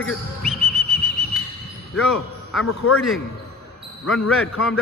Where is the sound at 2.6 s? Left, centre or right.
Left.